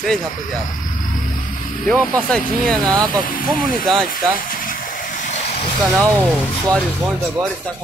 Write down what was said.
Vocês, rapaziada. Dê uma passadinha na aba comunidade, tá? O canal Soares Ônibus agora está com